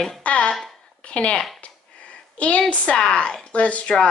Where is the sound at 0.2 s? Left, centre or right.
Left.